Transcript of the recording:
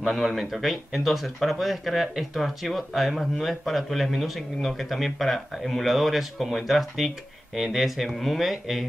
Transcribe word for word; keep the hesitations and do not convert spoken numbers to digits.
Manualmente, ¿ok? Entonces, para poder descargar estos archivos, además no es para TweakMenu, sino que también para emuladores como el Drastic, eh, D S Mume, eh,